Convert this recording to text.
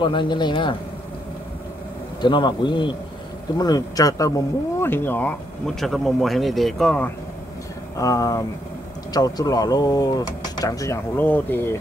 Con này như này nè cho nó mà cũng cái mình chờ tao một mua thì nhỏ muốn chờ tao một mua thì này để có trâu chút lò lô chẳng chút dạng hồ lô thì.